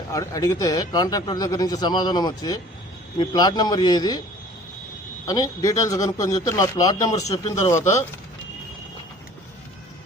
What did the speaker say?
అడిగితే కాంట్రాక్టర్ దగ్గర నుంచి సమాధానం వచ్చి మీ ప్లాట్ నెంబర్ ఏది అని డీటెయిల్స్ కనుక్కొని చెప్తే, నా ప్లాట్ నెంబర్స్ చెప్పిన తర్వాత.